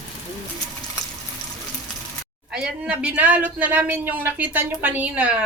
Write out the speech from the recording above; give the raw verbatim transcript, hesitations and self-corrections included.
Ayan na, binalot na namin yung nakita nyo kanina.